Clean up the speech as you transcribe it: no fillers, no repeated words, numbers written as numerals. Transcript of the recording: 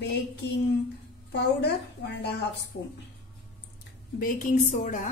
Baking powder 1.5 spoon, baking soda.